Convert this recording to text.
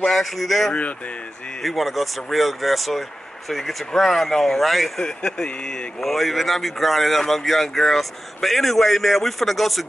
Actually there? Real dance, yeah. He want to go to the real dance so you get your grind on, right? Yeah. Boy, you better not be grinding on them young girls. But anyway, man, we finna go to